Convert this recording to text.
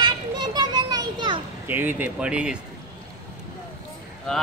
તમે લઈ જાઓ. કેવી રીતે પડી જઈશ.